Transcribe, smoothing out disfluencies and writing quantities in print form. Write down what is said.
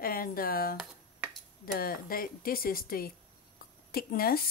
And this is the thickness.